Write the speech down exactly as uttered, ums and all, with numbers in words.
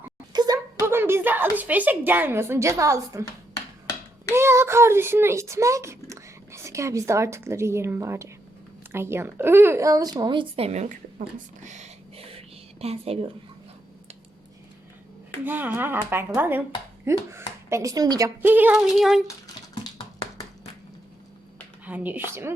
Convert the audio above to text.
Kızım, bugün bizle alışverişe gelmiyorsun. Cezalısın. Ne ya kardeşini itmek? Neyse gel biz de artıkları yiyelim bari. Ay yan yanlış mı ama hiç sevmiyorum köpek maması. Ben seviyorum. Ne, ben kazandım. Ben üstümü giyeceğim. Ben de üstümü.